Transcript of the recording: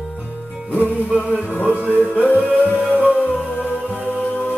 Un bel così.